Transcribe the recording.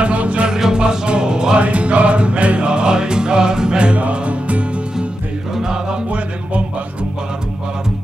Noche el río pasó, ay Carmela, ay Carmela. Pero nada pueden bombas, rumba la rumba la rumba.